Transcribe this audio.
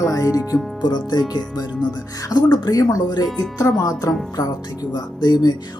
ആയിരിക്കും പുറത്തേക്ക് വരുന്നത്. അതുകൊണ്ട് പ്രിയമുള്ളവരെ, ഇത്രമാത്രം പ്രാർത്ഥിക്കുക: ദൈവമേ,